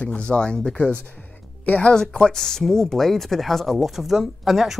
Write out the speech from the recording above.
Design because it has quite small blades, but it has a lot of them, and the actual